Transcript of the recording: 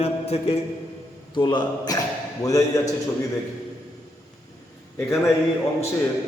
Map থেকে তোলা, বোঝাই যাচ্ছে ছবি দেখে। এখানে এই অংশের।